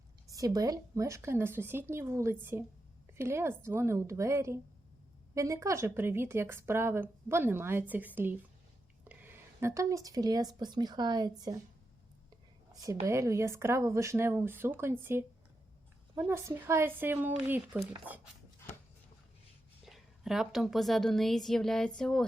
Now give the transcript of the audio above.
Сібель мешкає на сусідній вулиці. Філеас дзвонить у двері. Він не каже "привіт, як справи", бо немає цих слів. Натомість Філеас посміхається. Сібель у яскраво вишневому суконці, вона всміхається йому у відповідь. Раптом позаду неї з'являється.